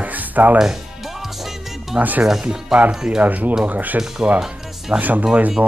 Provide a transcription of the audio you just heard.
Stále na všelijakých party a žúroch a všetko a v našom dvojic bol.